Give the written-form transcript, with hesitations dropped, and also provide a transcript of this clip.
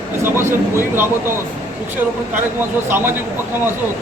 सभासद मोहीम राबवत आहोत. वृक्षारोपण कार्यक्रम असो, सामाजिक उपक्रम असो.